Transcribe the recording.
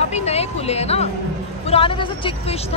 अभी नए खुले हैं ना, पुराने जैसे चिक फिश था।